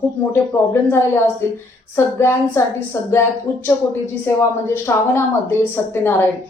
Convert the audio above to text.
खूप मोठे प्रॉब्लेम झालेले असतील, सगळ्यांसाठी सगळ्यात उच्च कोटीची सेवा म्हणजे श्रावणामध्ये सत्यनारायण.